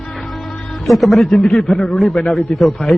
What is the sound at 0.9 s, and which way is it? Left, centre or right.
A man's voice, centre.